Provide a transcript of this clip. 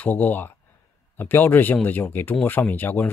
脱钩啊。那标志性的就是给中国商品加关税。